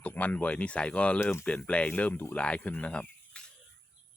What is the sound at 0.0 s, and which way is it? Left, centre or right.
Speech, centre.